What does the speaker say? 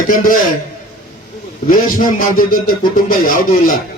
ಯಾಕಂದ್ರೆ ರೇಷ್ಮೆ ಮಾಡ್ತಿದ್ದಂತ ಕುಟುಂಬ ಯಾವುದೂ ಇಲ್ಲ.